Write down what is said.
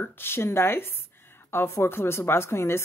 Merchandise for Clarissa Bossqueen. This